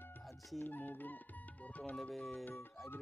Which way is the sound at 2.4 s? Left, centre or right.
Left.